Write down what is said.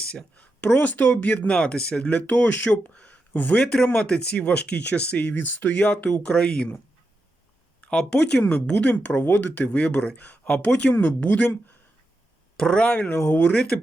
Просто об'єднатися для того, щоб витримати ці важкі часи і відстояти Україну. А потім ми будемо проводити вибори, а потім ми будемо правильно говорити.